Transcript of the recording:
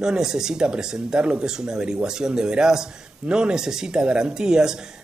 No necesita presentar lo que es una averiguación de veraz, no necesita garantías.